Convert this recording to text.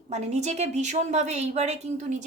মানে নিজেকে ভীষণভাবে এইবারে কিন্তু নিজে।